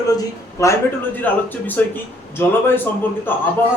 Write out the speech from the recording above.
ক্লাইমেটোলজির আলোচ্য বিষয় কি? জলবায়ু সম্পর্কিত আবহাওয়া।